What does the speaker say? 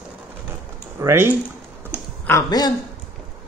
Ready? I'm in.